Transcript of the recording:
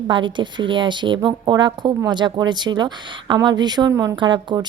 বাড়িতে ফিরে আসি এবং ওরা খুব মজা করেছিল। আমার ভীষণ মন খারাপ করছে।